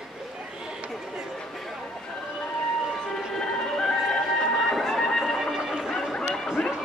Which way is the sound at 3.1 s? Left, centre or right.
Centre.